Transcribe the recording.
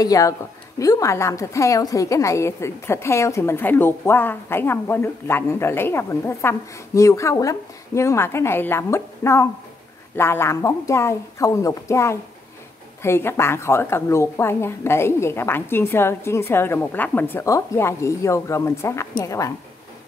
Bây giờ nếu mà làm thịt heo thì cái này thịt heo thì mình phải luộc qua, phải ngâm qua nước lạnh rồi lấy ra mình phải xăm, nhiều khâu lắm. Nhưng mà cái này là mít non, là làm món chay, khâu nhục chay thì các bạn khỏi cần luộc qua nha. Để vậy các bạn chiên sơ rồi một lát mình sẽ ốp gia vị vô rồi mình sẽ hấp nha các bạn.